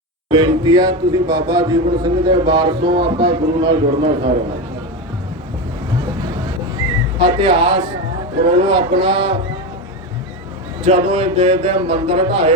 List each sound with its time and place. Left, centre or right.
0.3 s speech: centre
7.2 s speech: centre
10.8 s speech: centre